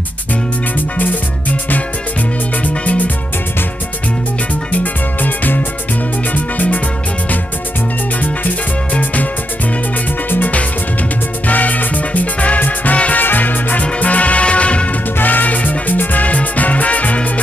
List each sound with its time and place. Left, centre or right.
2.6 s music: left
4.7 s music: left
8.2 s music: left
11.4 s music: left
13.2 s music: left
15.1 s music: left